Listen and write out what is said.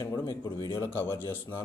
కూడా మీకు ఇప్పుడు వీడియోలో కవర్ చేస్తున్నాను.